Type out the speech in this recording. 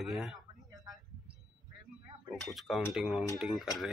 लगे हैं, वो कुछ काउंटिंग वाउंटिंग कर रहे।